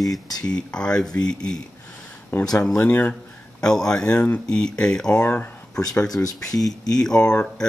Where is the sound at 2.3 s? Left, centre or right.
Left.